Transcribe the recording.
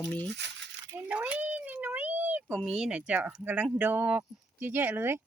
มี น้อยๆ น้อยๆ ก็มีนะเจ้า ก่ำลังดอกเยอะแยะเลย